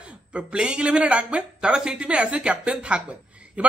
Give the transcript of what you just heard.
Playing ইলেভেনে রাখবে তারা সেই টিমে as a captain থাকবেন। এবার।